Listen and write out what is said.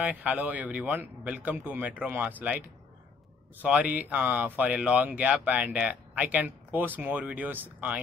Hello everyone, welcome to Metro Mass Light. Sorry for a long gap, and I can post more videos.